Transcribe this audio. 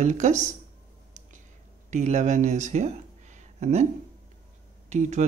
Umbilicus, T11 is here, and then T12.